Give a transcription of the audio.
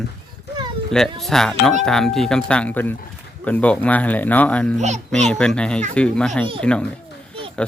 และสาดเนาะ ตามที่คำสั่งเพิ่นบอกมาหั้นแหละเนาะ อันแม่เพิ่นให้ซื้อมาให้พี่น้องเอ้ย ข้าว